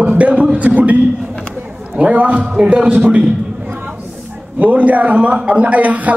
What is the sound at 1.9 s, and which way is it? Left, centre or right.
A man's voice, right.